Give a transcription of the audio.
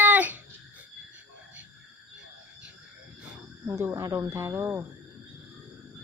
ดูอารมณ์ทาโร่